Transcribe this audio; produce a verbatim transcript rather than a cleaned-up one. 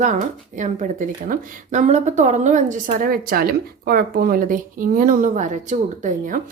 ഇതാണ് ഞാൻ ഇപ്പോൾ എടുത്തിരിക്കുന്നത്. നമ്മളിപ്പോൾ തുറന്ന് പഞ്ചസാര വെച്ചാലും കുഴപ്പമൊന്നുമില്ല. ദേ ഇങ്ങനെ ഒന്ന് വരച്ച് കൊടുത്തു കഴിഞ്ഞാൽ.